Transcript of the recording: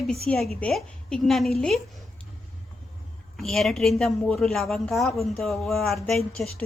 ಬಿಸಿಯಾಗಿದೆ. ಈಗ ನಾನಿಲ್ಲಿ 2ರಿಂದ 3 ಲವಂಗ, ಒಂದು ಅರ್ಧ ಇಂಚಷ್ಟು.